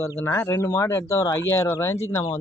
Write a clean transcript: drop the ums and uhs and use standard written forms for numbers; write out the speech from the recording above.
வருதுன்னா ரெண்டு மாடு எடுத்தால் ஒரு 5000 ரேஞ்சுக்கு நம்ம.